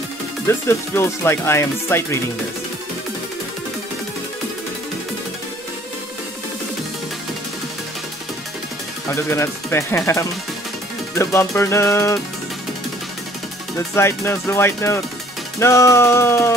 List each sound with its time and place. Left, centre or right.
0.5 s speech: centre
9.1 s speech: centre
13.9 s speech: centre